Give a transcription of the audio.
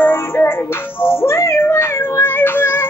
Wait, wait, wait, wait.